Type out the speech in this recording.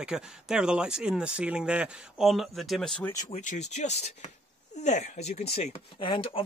There are the lights in the ceiling there on the dimmer switch, which is just there, as you can see. And